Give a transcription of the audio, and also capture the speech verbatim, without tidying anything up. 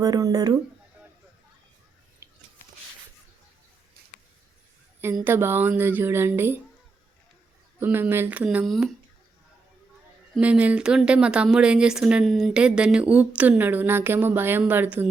ఎవరు ఉండరు. ఎంత బాగుందో చూడండి. మేము వెళ్తున్నాము. మేము వెళ్తుంటే మా తమ్ముడు ఏం చేస్తున్నాడంటే దాన్ని ఊపుతున్నాడు. నాకేమో భయం పడుతుంది.